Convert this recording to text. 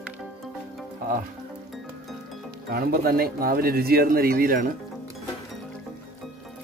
കാണുമ്പോൾ തന്നെ നാവിൽ രുചിയേറുന്ന രീതിയിലാണ്.